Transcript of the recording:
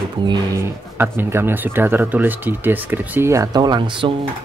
Hubungi admin kami yang sudah tertulis di deskripsi atau langsung